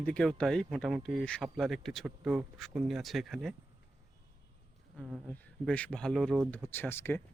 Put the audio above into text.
এদিকেও তাই, মোটামুটি শাপলার একটি ছোট্ট পুষ্করিণী আছে এখানে। আর বেশ ভালো রোদ হচ্ছে আজকে।